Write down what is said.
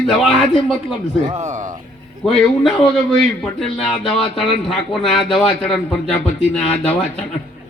દવા હાથે મતલબ છે. કોઈ એવું ના હોય કે ભાઈ પટેલને આ દવા ચડન, ઠાકોરને આ દવા ચડન, પ્રજાપતિને આ દવા ચડન.